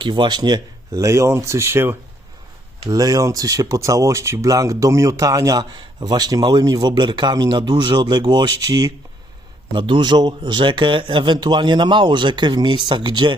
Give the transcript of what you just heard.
Taki właśnie lejący się po całości blank do miotania właśnie małymi woblerkami na duże odległości, na dużą rzekę, ewentualnie na małą rzekę w miejscach, gdzie